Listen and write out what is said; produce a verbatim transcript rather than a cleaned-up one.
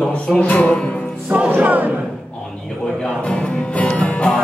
Dans son jaune, son jaune, en y regardant plutôt.